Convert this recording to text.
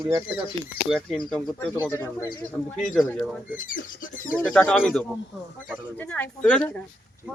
20,000 টাকা তুই 20,000 টাকা ইনকাম করতে তো কত টাইম লাগবে? আমি তো ফ্রিতে হয়ে যাবো আমাকে, সে টাকা আমি দেবো, ঠিক আছে?